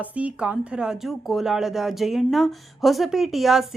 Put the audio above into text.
C Kantharaju, ಕೋಲಾಳದ Jayanna, ಹೊಸಪೇಟೆಯ.